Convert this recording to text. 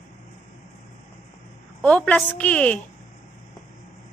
O plus K.